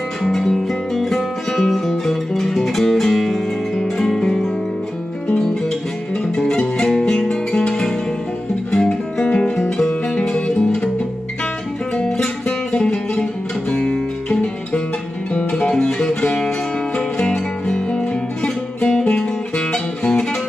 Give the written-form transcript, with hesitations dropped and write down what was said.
(no speech)